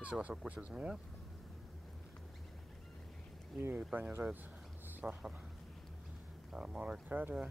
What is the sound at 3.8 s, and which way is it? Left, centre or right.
Speech, centre.